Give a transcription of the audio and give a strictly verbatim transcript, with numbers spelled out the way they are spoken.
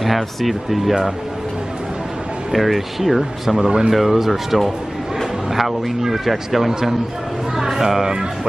Have a seat at the uh, area here. Some of the windows are still Halloweeny with Jack Skellington. Um,